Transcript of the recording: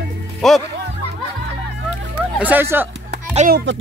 Op! Isa, isa. Ayaw.